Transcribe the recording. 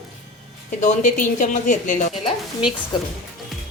हे 2 ते 3 चम्मच घेतलेलं, याला मिक्स करू.